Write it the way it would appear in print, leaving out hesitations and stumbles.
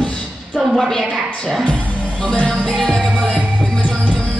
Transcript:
Don't worry, I gotcha. Move it, I'm beating like a bullet. Beat my drum drum.